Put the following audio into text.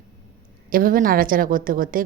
এভাবে নাড়াচাড়া করতে করতে।